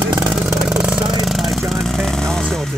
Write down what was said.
This bike was signed by John Penton also at the